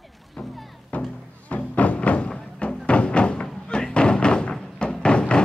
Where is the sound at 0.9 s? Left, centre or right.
Left.